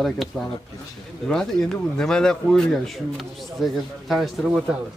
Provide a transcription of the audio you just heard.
Harakatlanib yuradi. Endi bu nimalar qo'yilgan, shu sizlarga tanishtirib o'tamiz.